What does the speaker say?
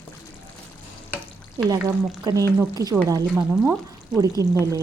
ఇలాగ ముక్కని నొక్కి చూడాలి మనము ఉడికిందో లేదో.